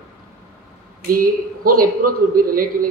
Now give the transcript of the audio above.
The whole approach would be relatively